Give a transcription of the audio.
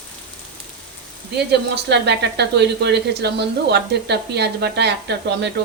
দিয়ে যে মশলার ব্যাটারটা তৈরি করে রেখেছিলাম বন্ধু, অর্ধেকটা পেঁয়াজ বাটা, একটা টমেটো।